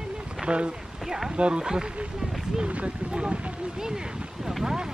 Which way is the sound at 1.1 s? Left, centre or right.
Centre.